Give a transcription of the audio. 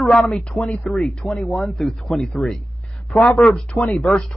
Deuteronomy 23, 21 through 23. Proverbs 20, verse